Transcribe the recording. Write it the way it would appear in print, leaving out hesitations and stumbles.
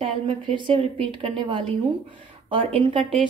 Style में फिर से रिपीट करने वाली हूँ और इनका टेस्ट।